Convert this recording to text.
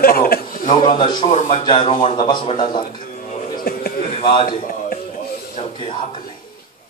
پڑھو، لوکاں دا شور مچ جائے رووݨ دا، بس وݙا ذاکر۔ رواج ہے، جبکہ حق نہیں۔